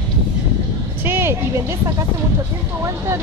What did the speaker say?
Che, ¿y vendés acá hace mucho tiempo, Walter?